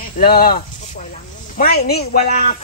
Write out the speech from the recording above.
เหรอ เขาปล่อยรังแล้วมัน ไม่นี่เวลา